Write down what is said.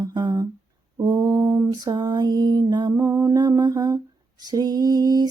Om Sai నమో నమః. శ్రీ.